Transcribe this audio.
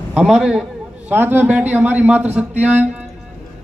हमारे साथ में बैठी हमारी मातृशक्तियां हैं।